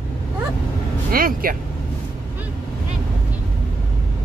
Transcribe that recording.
क्या?